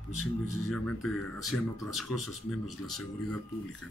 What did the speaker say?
Pues simple y sencillamente hacían otras cosas menos la seguridad pública.